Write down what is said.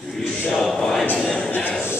You shall bind them as a